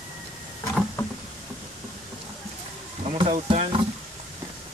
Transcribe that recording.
Vamos a usar.